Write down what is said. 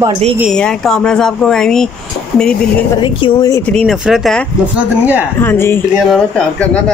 बढ़ ही गए हैं। कामरान साहब को ਐਵੇਂ मेरी बिल्लियों से पता नहीं क्यों इतनी नफरत है। नफरत नहीं है। हाँ जी। बिल्लियां नाल प्यार करना।